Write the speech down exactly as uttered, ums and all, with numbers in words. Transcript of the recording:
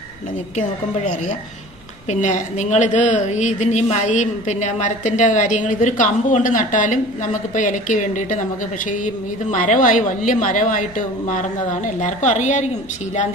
ഞെക്കി നോക്കുമ്പോഴേ അറിയാം. പിന്നെ നിങ്ങളിത് ഈ ഇതിന് ഈ ഈ പിന്നെ മരത്തിന്റെ കാര്യങ്ങൾ, ഇതൊരു കമ്പ് കൊണ്ട് നട്ടാലും നമുക്കിപ്പോൾ ഇലയ്ക്ക് വേണ്ടിയിട്ട് നമുക്ക്, പക്ഷേ ഈ ഇത് മരമായി വലിയ മരമായിട്ട് മാറുന്നതാണ്. എല്ലാവർക്കും അറിയാമായിരിക്കും ശീലാന്തി.